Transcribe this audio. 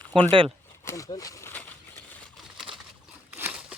Quintal.